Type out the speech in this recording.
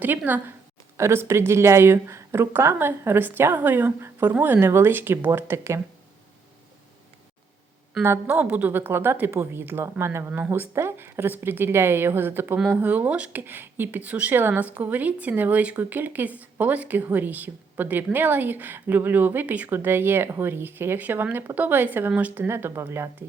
Потрібно, розподіляю руками, розтягую, формую невеличкі бортики. На дно буду викладати повідло. У мене воно густе, розподіляю його за допомогою ложки і підсушила на сковорідці невеличку кількість волоських горіхів. Подрібнила їх, люблю випічку, де є горіхи. Якщо вам не подобається, ви можете не додати.